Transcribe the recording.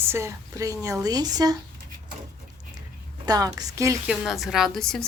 Все, прийнялися. Так, скільки в нас градусів?